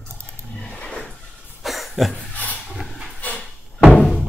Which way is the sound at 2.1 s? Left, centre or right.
Left.